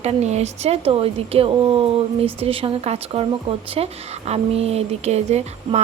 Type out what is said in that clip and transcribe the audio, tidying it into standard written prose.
নিয়ে এসছে। তো ওইদিকে ও মিস্ত্রির সঙ্গে কাজকর্ম করছে, আমি এদিকে যে মা।